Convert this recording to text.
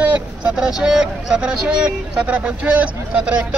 1, 1701, 1701, 1725, 1751.